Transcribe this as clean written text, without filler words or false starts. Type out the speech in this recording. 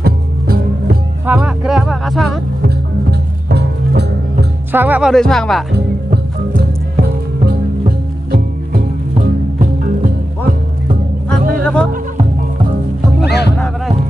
Suang mă, kre mă, kơ suang. Suang mă, ƀă đuaĭ suang mă.